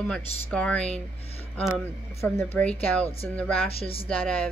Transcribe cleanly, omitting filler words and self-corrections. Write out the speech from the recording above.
Much scarring from the breakouts and the rashes that I